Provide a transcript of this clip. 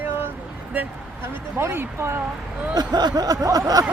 네. 머리 이뻐요.